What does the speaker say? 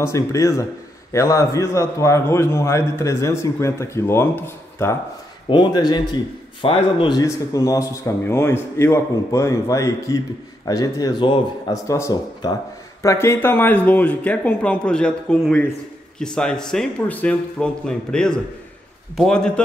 Nossa empresa, ela visa atuar hoje num raio de 350 quilômetros, tá? Onde a gente faz a logística com nossos caminhões, eu acompanho, vai a equipe, a gente resolve a situação, tá? Para quem está mais longe, quer comprar um projeto como esse, que sai 100% pronto na empresa, pode também.